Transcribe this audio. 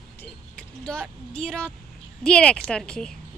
Dyrektorki.